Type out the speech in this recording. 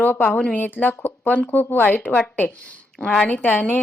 पाहून विनीतला पण खूप वाईट वाटते आणि त्याने.